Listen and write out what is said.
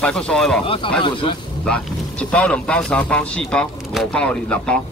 排骨酥的无？排骨酥，来，一包、两包、三包、四包、五包、六包。